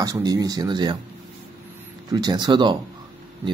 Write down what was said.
兄弟运行的，这样就检测到你。